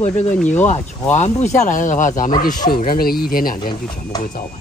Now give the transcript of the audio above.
如果这个牛啊全部下来了的话，咱们就守上这个1天2天就全部会造完。